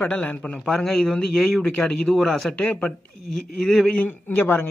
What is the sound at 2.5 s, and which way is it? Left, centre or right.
Speech, left.